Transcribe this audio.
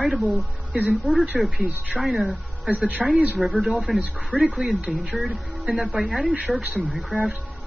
Is in order to appease China, as the Chinese river dolphin is critically endangered, and that by adding sharks to Minecraft,